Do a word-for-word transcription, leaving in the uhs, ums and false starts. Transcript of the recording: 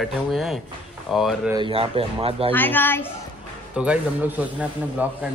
बैठे हुए हैं और यहाँ पे हमाद भाई हैं। तो गाइस हम लोग सोच रहे हैं अपने ब्लॉग का।